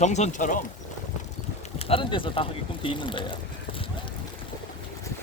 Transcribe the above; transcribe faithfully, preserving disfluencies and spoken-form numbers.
정선처럼 다른 데서 다 하게끔 돼 있는 거예요.